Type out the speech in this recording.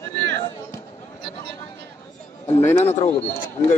ಅಲ್ಲಿ ನೈನನ್ ಹತ್ರ ಹೋಗೋದು ಹಂಗೆ.